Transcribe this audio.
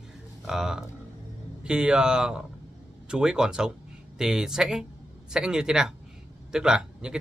Khi chú ấy còn sống thì sẽ như thế nào, tức là những cái.